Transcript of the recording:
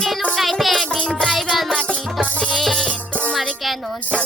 লুকাইতে একদিন যাইবার মাটি তলে, তোমার কেন?